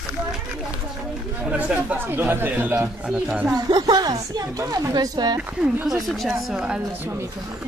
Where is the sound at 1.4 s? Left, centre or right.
Centre.